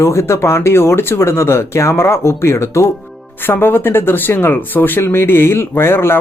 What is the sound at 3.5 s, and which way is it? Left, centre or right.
Speech, left.